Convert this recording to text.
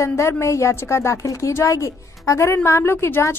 संदर्भ में याचिका दाखिल की जाएगी। अगर इन मामलों की जांच।